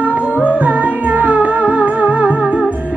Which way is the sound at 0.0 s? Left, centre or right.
Right.